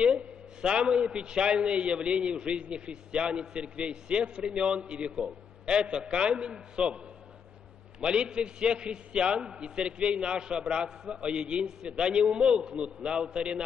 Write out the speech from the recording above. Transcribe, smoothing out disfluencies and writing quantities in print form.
Самое печальное явление в жизни христиан и церквей всех времен и веков. Это камень соблазна. Молитвы всех христиан и церквей нашего братства о единстве да не умолкнут на алтаре.